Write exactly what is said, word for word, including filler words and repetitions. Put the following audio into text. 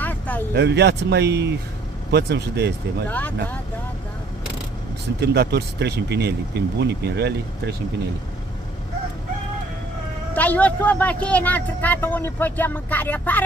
Asta e. În viață mai pățăm și de este. Mai, da, da, da, da. Suntem datori să trecem prin ele, prin buni, prin rele, trecem prin ele. Dar eu soba aceea n-am stricat-o unii făcea mâncare afară.